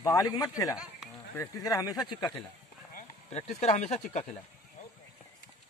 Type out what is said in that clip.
Bowling मत खेला, practice करा हमेशा चिक्का खेला, प्रैक्टिस करा हमेशा चिक्का खेला।